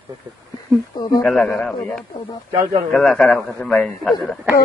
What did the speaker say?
गला खराब है यार। चल, चलो। गला खराब, कसम भाई नहीं खा देना।